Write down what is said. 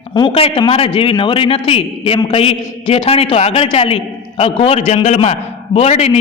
હું કાંઈ તમારા જેવી નવરી નથી. એમ કહી જેઠાણી તો આગળ ચાલી. અઘોર જંગલમાં બોરડી.